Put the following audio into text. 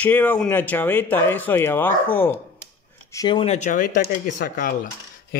Lleva una chaveta eso ahí abajo. Lleva una chaveta que hay que sacarla.